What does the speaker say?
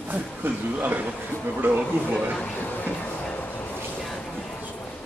Giuro, me preocupo, eh.